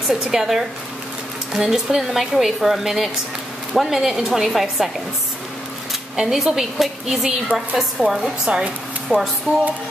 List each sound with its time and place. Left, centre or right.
0.1 s a woman's voice: centre
6.1 s a woman's voice: centre
8.5 s speech: centre
9.1 s a woman's voice: centre